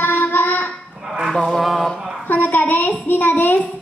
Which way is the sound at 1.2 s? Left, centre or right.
Centre.